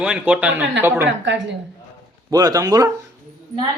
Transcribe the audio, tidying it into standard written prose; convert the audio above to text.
હોય ને કોટનનું કપડું. કાઢ લેવાનું. બોલો, તમે બોલો. ના.